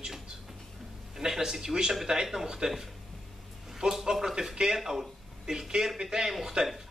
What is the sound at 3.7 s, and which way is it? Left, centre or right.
Speech, centre.